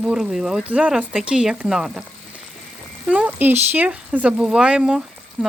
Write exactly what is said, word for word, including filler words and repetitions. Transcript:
Бурлила. От зараз такі, як надо. Ну і ще забуваємо.